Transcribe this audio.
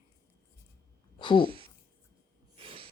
9.